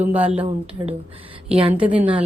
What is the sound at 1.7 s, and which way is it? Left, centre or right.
Speech, centre.